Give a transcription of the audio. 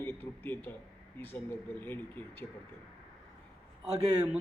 ತೃಪ್ತಿ ಅಂತ ಈ ಸಂದರ್ಭದಲ್ಲಿ ಹೇಳಲಿಕ್ಕೆ ಇಚ್ಛೆ ಪಡ್ತೇನೆ. ಹಾಗೆ.